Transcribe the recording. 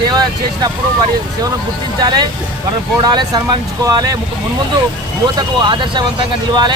సేవ చేసినప్పుడు వారి సేవను గుర్తించాలి, వారిని పోడాలి, సన్మానించుకోవాలి. మున్ముందు యువతకు ఆదర్శవంతంగా నిలవాలి.